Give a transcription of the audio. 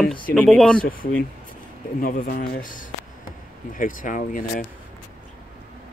Number one. Suffering a bit of norovirus in the hotel, you know.